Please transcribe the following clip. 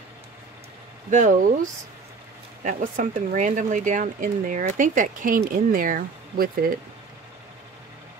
Those. That was something randomly down in there. I think that came in there with it.